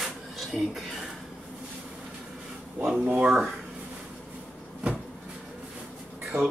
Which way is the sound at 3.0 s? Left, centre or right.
Right.